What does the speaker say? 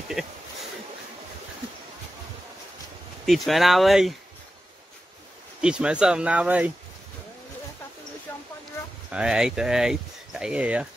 Teach me now, boy. Teach me something now, boy. Jump on the rock. Alright, alright. I hear ya.